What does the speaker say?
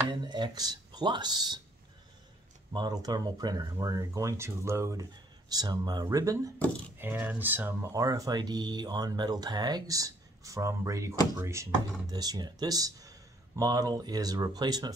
NXplus model thermal printer. And we're going to load some ribbon and some RFID on metal tags from Brady Corporation in this unit. This model is a replacement